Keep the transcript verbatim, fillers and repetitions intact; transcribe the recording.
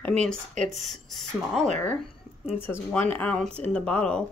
I mean, it's, it's smaller. It says one ounce in the bottle.